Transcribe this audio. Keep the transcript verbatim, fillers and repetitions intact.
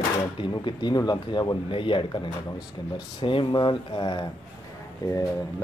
तीनों के तीनों लेंथ जो है वो नई ऐड करने लगा हूँ इसके अंदर। सेम।